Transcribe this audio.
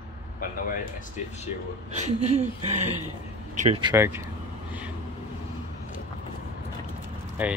But no way Steve Sherwood. Tree track.